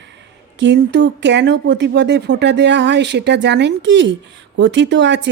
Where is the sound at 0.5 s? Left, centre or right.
Right.